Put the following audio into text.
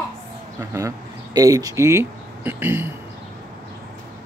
S. H E.